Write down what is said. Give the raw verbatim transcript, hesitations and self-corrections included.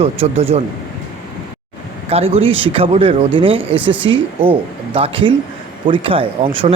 চোদ্দ জন। কারিগরি শিক্ষা বোর্ডের অধীনে এসএসসি ও দাখিল পরীক্ষায় অংশ নেয়।